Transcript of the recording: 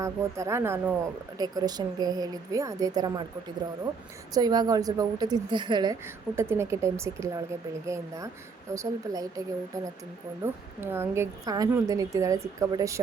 ಆಗೋ ಥರ ನಾನು ಡೆಕೋರೇಷನ್ಗೆ ಹೇಳಿದ್ವಿ, ಅದೇ ಥರ ಮಾಡಿಕೊಟ್ಟಿದ್ರು ಅವರು. ಸೊ ಇವಾಗ ಅವಳು ಸ್ವಲ್ಪ ಊಟ ತಿಂತಾ ಇದ್ದಾಳೆ. ಊಟ ತಿನ್ನೋಕ್ಕೆ ಟೈಮ್ ಸಿಕ್ಕಿಲ್ಲ ಅವಳಿಗೆ ಬೆಳಗ್ಗೆಯಿಂದ. ಸೊ ಸ್ವಲ್ಪ ಲೈಟಾಗಿ ಊಟನ ತಿಂದ್ಕೊಂಡು ಹಂಗೆ ಫ್ಯಾನ್ ಮುಂದೆ ನಿಂತಿದ್ದಾಳೆ, ಸಿಕ್ಕಾಪಟ್ಟೆ.